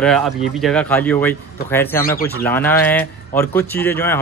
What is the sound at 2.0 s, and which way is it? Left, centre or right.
Speech, left.